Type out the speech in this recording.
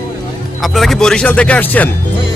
আপনারা কি বরিশাল থেকে আসছেন?